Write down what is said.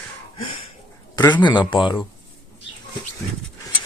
Прижми на пару. Жди.